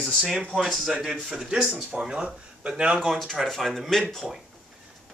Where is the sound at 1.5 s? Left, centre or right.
Centre.